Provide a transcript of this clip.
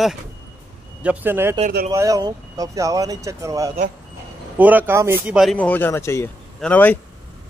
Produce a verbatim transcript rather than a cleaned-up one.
जब से नए टायर डलवाया हूँ तब से हवा नहीं चेक करवाया था। पूरा काम एक ही बारी में हो जाना चाहिए, है ना भाई?